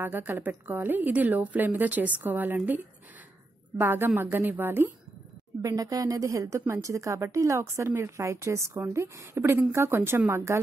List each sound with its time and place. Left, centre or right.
0.0 s a woman's voice: right
5.6 s a woman's voice: right